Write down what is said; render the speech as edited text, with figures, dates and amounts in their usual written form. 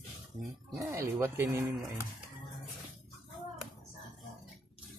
Nga, liwat kay nini mo eh.